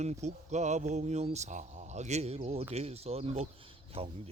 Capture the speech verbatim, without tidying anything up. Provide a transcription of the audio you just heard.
국가봉용 사계로 대선복 형제.